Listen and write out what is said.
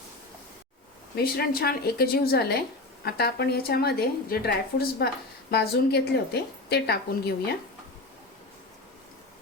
मिश्रण छान एकजीव झालंय. आता आपण याच्यामध्ये जे ड्रायफ्रूट्स भाजून घेतले होते ते टाकून घेऊया.